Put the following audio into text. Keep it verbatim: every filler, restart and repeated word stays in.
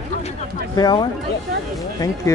Three hour? Thank you.